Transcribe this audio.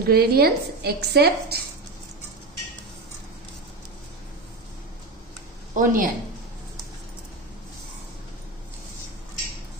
Ingredients except onion.